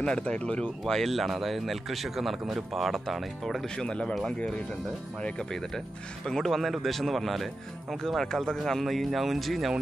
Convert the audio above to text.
അടുത്തായിട്ടുള്ളൊരു വയലിലാണ്, അതായത് നെൽകൃഷിയൊക്കെ നടക്കുന്ന ഒരു പാടത്താണ്. ഇപ്പോൾ ഇവിടെ കൃഷിയൊന്നുമല്ല, വെള്ളം കയറിയിട്ടുണ്ട് മഴയൊക്കെ പെയ്തിട്ട്. അപ്പോൾ ഇങ്ങോട്ട് വന്നതിന്റെ ഉദ്ദേശം എന്ന് പറഞ്ഞാൽ നമുക്ക് മഴക്കാലത്തൊക്കെ കാണുന്ന ഈ ഞൗഞ്ചി.